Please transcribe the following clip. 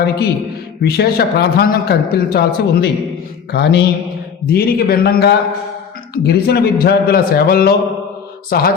విశేష ప్రాధాన్యం కల్పించాల్సి ఉంది. కానీ దీనికి భిన్నంగా గిరిజన విద్యార్థుల సేవల్లో సహజ.